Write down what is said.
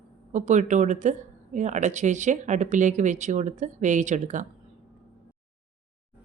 ഉപ്പ് ഇട്ട് കൊടുത്ത് അടച്ച് വെച്ച് അടുപ്പിലേക്ക് വെച്ച് കൊടുത്ത് വേവിച്ചെടുക്കാം.